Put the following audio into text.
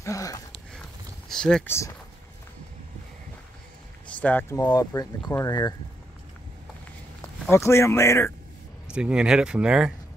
Six. Stacked them all up right in the corner here. I'll clean them later. You think you can hit it from there?